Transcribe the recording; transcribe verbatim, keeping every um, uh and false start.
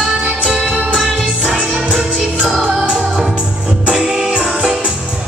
Gonna do when it's such a pretty fool?